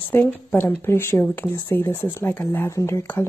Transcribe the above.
Thing, but I'm pretty sure we can just say this is like a lavender color.